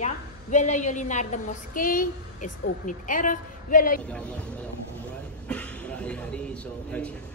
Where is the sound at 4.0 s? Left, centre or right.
Centre.